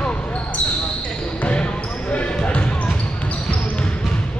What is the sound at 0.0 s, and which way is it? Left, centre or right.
Basketball bounce, left.